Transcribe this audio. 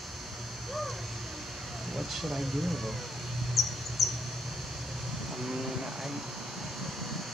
What should I do? I mean, I.